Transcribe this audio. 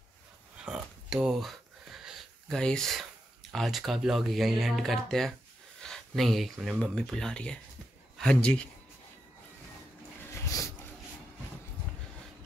हाँ तो गाइस आज का ब्लॉग यहीं एंड करते हैं। नहीं एक मिनट, मम्मी बुला रही है। हाँ जी।